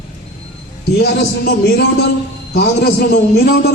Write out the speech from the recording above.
టీఆర్ఎస్లో మీరే ఉంటారు, కాంగ్రెస్లో మీరే ఉంటారు.